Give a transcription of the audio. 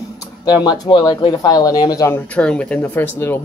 They're much more likely to file an Amazon return within the first little